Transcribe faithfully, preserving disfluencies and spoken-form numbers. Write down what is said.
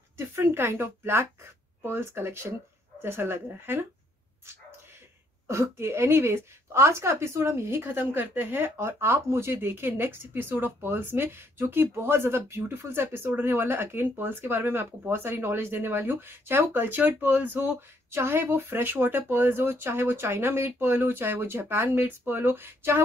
Different kind of black pearls collection जैसा लग रहा है ना। ओके, एनीवेज, तो आज का एपिसोड हम यही ख़त्म करते हैं और आप मुझे देखें next episode of pearls में, जो कि बहुत ज़्यादा ब्यूटीफुल सा एपिसोड होने वाला है। अगेन पर्ल्स के बारे में मैं आपको बहुत सारी नॉलेज देने वाली हूँ, चाहे वो कल्चर्ड पर्ल्स हो, चाहे वो fresh water pearls हो, चाहे वो चाइना मेड पर्ल हो, चाहे वो जापान मेड पर्ल हो, चाहे।